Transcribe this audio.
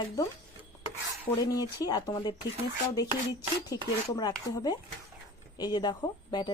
একদম করে নিয়েছি। আর তোমাদের থিকনেসটাও দেখিয়ে দিচ্ছি ঠিক এরকম রাখতে হবে। এই যে দেখো ব্যাটার।